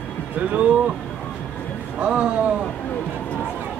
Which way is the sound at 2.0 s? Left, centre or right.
Centre.